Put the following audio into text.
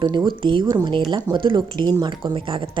ನೀವು ದೇವ್ರ ಮನೆಯೆಲ್ಲ ಮೊದಲು ಕ್ಲೀನ್ ಮಾಡ್ಕೊಬೇಕಾಗತ್ತೆ.